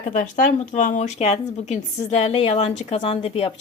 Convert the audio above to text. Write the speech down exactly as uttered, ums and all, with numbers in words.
Arkadaşlar, mutfağıma hoş geldiniz. Bugün sizlerle yalancı kazandibi yapacağız.